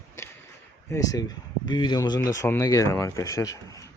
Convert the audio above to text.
Neyse, bir videomuzun da sonuna gelelim arkadaşlar.